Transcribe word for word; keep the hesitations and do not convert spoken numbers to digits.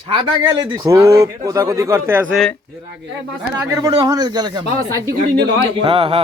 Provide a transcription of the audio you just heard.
সাদা গেলে দিস. খুব কোতাকুতি করতে আছে। আগের বোর্ডে ওখানে গেলে কেমন? হ্যাঁ হ্যাঁ।